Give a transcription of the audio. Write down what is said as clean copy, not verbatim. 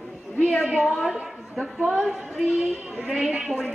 We award the first three rank holders.